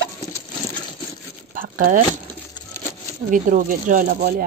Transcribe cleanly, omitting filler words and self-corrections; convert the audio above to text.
Paqir vedroga joylab olyapmiz.